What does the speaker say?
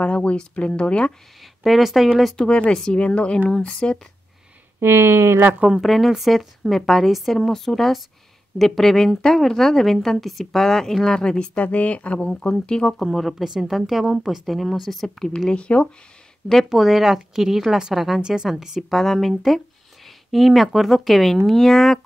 Faraway Splendoria, pero esta yo la estuve recibiendo en un set. La compré en el set, me parece, hermosuras, de preventa, ¿verdad? De venta anticipada en la revista de Avon Contigo. Como representante Avon, pues tenemos ese privilegio de poder adquirir las fragancias anticipadamente. Y me acuerdo que venía